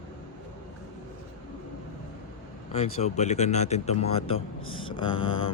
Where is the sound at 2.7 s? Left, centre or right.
Centre.